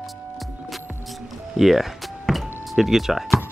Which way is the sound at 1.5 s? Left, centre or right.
Centre.